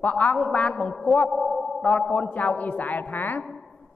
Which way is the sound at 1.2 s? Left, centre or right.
Centre.